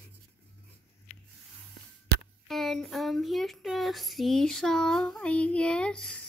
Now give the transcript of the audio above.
And here's the seesaw, I guess.